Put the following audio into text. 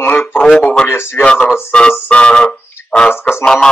Мы пробовали связываться с космонавтами.